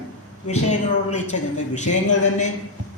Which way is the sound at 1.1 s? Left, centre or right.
Centre.